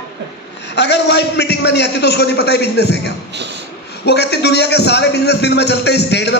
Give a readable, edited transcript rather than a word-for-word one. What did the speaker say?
अगर wife meeting में नहीं आती तो उसको नहीं पता है बिजनेस है क्या। वो कहती दुनिया के सारे बिजनेस दिन में चलते हैं, इस डेढ़ में।